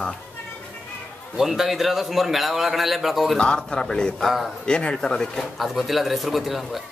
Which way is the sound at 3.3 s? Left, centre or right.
Centre.